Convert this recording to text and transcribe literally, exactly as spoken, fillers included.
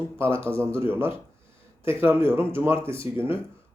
Para kazandırıyorlar. Tekrarlıyorum. Cumartesi günü.